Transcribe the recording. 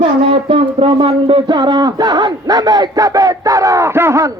গণতন্ত্র মানবে যারা, জাহান্নামে যাবে তারা। জাহান।